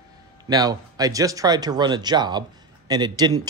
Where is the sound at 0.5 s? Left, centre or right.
Centre.